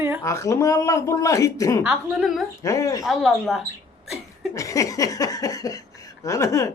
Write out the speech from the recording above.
Aklımı Allah bullah ettin. Aklını mı? He. Allah Allah. Ana.